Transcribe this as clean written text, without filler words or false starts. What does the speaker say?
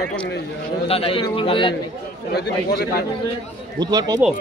বুধবার পাবো?